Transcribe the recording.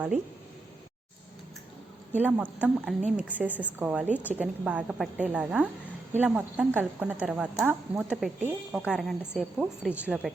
ఇలా మొత్తం అన్నీ మిక్స్ చేసేసుకోవాలి చికెన్కి బాగా పట్టేలాగా. ఇలా మొత్తం కలుపుకున్న తర్వాత మూత పెట్టి ఒక అరగంట సేపు ఫ్రిడ్జ్లో.